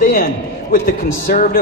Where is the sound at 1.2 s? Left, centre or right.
Left.